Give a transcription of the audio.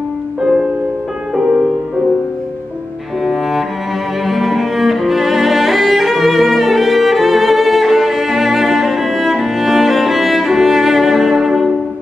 (no speech)